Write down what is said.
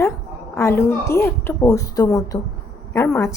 আলু দিয়ে একটা পোস্ত মতো আর মাছ।